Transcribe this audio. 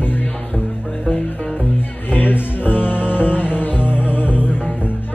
It's love.